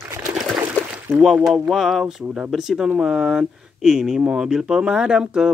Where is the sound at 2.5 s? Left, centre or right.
Centre.